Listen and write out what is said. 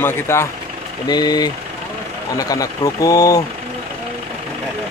Kita ini anak-anak Pruku.